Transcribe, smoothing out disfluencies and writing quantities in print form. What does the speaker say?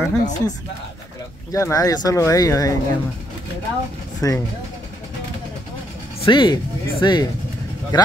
Ajá, sí, sí. Ya nadie, solo ellos. Sí. Sí, sí.